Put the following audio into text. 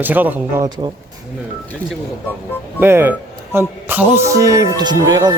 제가 더 감사하죠. 오늘 일찍 오셨다고. 네, 한 5시부터 준비해가지고.